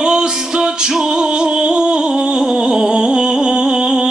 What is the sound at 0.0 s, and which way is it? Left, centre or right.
Music, centre.